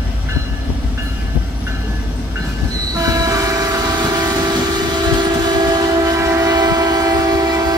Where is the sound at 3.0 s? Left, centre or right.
Centre.